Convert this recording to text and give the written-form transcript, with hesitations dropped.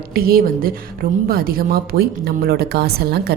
வட்டியே வந்து ரொம்ப அதிகமாக போய் நம்மளோட காசெல்லாம்.